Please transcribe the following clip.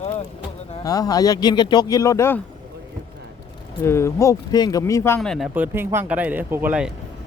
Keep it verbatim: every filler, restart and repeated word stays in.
ฮะอยากกินกระจกกินรถเด้อ เออโหเพลงกับมีฟังแน่น่ะเปิดเพลงฟังก็ได้เด้อโกโกไล